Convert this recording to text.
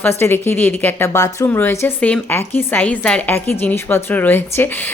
ফার্স্টে দেখিয়ে দিই, এদিকে একটা বাথরুম রয়েছে, সেম একই সাইজ আর একই জিনিসপত্র রয়েছে।